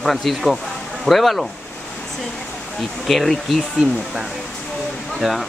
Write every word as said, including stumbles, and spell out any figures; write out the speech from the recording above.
Francisco, pruébalo. Sí. Y qué riquísimo está, ¿verdad?